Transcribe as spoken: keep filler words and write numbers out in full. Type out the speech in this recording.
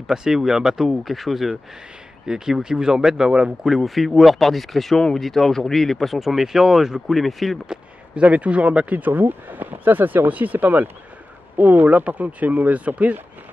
Passer, où il y a un bateau ou quelque chose euh, qui, qui vous embête, ben voilà, vous coulez vos fils. Ou alors par discrétion, vous dites oh, aujourd'hui les poissons sont méfiants, je veux couler mes fils. Vous avez toujours un backlead sur vous. Ça, ça sert aussi, c'est pas mal. Oh là par contre, c'est une mauvaise surprise.